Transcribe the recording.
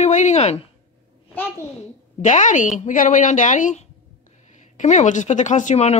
We waiting on? Daddy. Daddy? We gotta wait on Daddy? Come here, we'll just put the costume on.